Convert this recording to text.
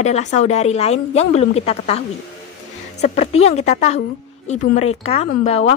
Adalah saudari lain yang belum kita ketahui. Seperti yang kita tahu, ibu mereka membawa